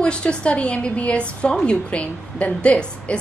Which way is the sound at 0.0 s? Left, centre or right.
Centre.